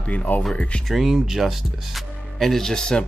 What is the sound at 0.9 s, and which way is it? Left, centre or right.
Speech, centre.